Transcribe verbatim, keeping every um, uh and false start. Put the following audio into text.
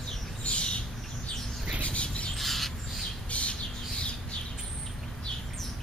(no speech)